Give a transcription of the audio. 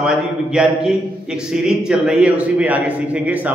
सामाजिक विज्ञान की एक सीरीज चल रही है, उसी में आगे सीखेंगे।